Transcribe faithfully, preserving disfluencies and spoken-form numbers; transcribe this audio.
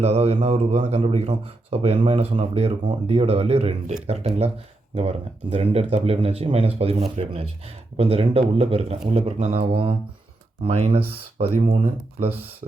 அதாவது என்ன உறுப்பு தானே கண்டுபிடிக்கிறோம். ஸோ அப்போ என் மைனஸ் ஒன் அப்படியே இருக்கும். டியோட வேல்யூ ரெண்டு, கரெக்டுங்களா? இங்கே பாருங்கள், இந்த ரெண்டு எடுத்து அப்ளை பண்ணியாச்சு, மைனஸ் பதிமூணு அப்ளை பண்ணியாச்சு. இப்போ இந்த ரெண்டை உள்ளே பெருக்கிறேன். உள்ளே பெருக்கினா என்ன ஆகும்? மைனஸ் பதிமூணு ப்ளஸ்.